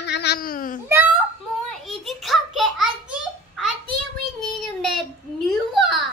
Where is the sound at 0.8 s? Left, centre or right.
Centre.